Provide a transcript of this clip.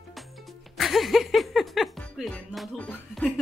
桂林闹兔。